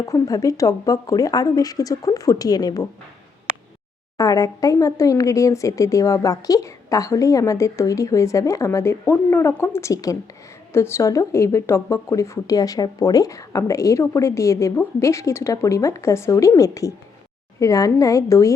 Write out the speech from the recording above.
এরকমভাবে টকবক করে আরও বেশ কিছুক্ষণ ফুটিয়ে নেব। আর একটাই মাত্র ইনগ্রিডিয়েন্টস এতে দেওয়া বাকি, তাহলেই আমাদের তৈরি হয়ে যাবে আমাদের অন্যরকম চিকেন। তো চলো, এইবার টকবক করে ফুটে আসার পরে আমরা এর ওপরে দিয়ে দেব বেশ কিছুটা পরিমাণ কাসৌরি মেথি। রান্নায় দই।